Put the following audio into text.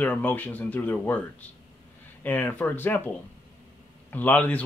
Their emotions and through their words. And for example, a lot of these